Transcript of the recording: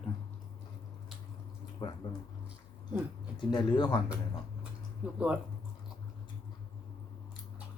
เบิ่ง กินได้หรือห่อนไปเลยเนาะ ลูกโดด